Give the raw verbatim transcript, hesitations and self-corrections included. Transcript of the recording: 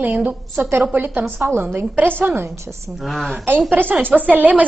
Lendo soteropolitanos falando. É impressionante, assim. Ah. É impressionante. Você lê, mas